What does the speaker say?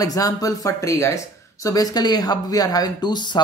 Example for tree, guys. So basically a hub we are having two